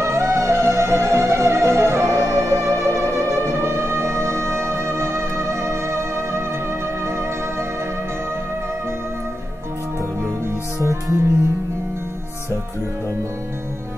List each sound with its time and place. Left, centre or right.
0.0 s music: right
10.8 s music: right